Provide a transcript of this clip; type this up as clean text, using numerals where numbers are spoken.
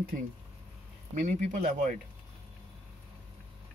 Thing many people avoid.